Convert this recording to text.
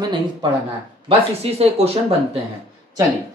नहीं पढ़ना है, बस इसी से क्वेश्चन बनते हैं। चलिए।